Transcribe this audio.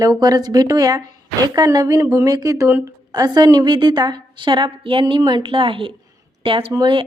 लवकरच भेटूया एका नवीन भूमिकेतून, असं निवेदिता सराफ यांनी म्हटलं आहे. त्याचमुळे.